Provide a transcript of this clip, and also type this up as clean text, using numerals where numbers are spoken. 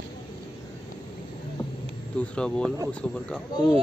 दूसरा बॉल उस ओवर का। ओ।